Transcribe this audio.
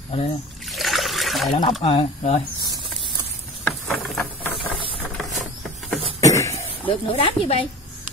Rồi đây. Rồi nó nọc rồi. Được nửa đám chứ bay.